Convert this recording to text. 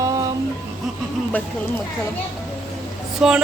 Bakalım bakalım. Sonra.